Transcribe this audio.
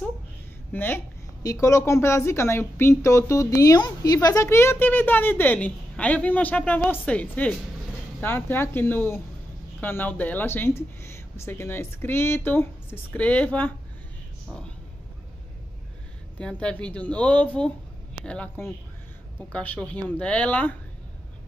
Né? E colocou um pedaço de cana. Aí pintou tudinho e faz a criatividade dele. Aí eu vim mostrar pra vocês. Tá até aqui no canal dela, gente. Você que não é inscrito, se inscreva. Ó. Tem até vídeo novo. Ela com o cachorrinho dela.